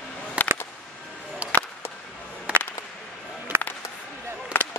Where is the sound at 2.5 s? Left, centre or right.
Centre.